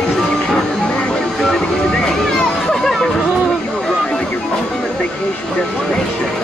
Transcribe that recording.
You can't imagine visiting today. And the moment you arrive at your ultimate vacation destination,